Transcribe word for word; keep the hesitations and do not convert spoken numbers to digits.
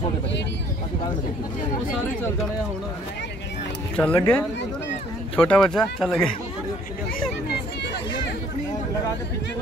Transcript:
चल लगे छोटा बच्चा चल लगे।